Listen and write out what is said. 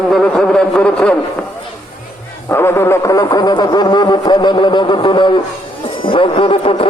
আন্দোলন সংগ্রাম করেছেন। আমাদের লক্ষ লক্ষ নেতা কর্মী মিথ্যা মামলা মকদ্দমায় জর্জরিত।